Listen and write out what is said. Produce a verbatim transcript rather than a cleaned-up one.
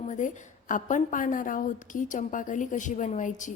मध्ये आपण पाहणार आहोत की चंपाकली कशी बनवायची.